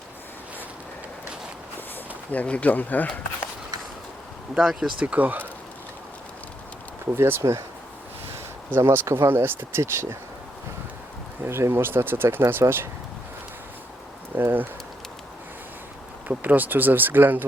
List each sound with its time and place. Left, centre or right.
2.3 s speech: left
4.5 s speech: centre
4.9 s speech: right
7.1 s speech: right
8.7 s speech: right
11.4 s speech: right
14.3 s speech: right
16.3 s speech: right